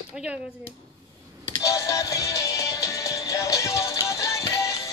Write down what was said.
Ok, on va continuer.